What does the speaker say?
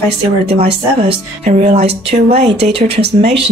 Serial device servers can realize two-way data transmission.